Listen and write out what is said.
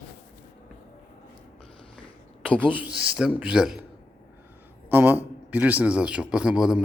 Topuz sistem güzel. Ama bilirsiniz az çok. Bakın bu adam.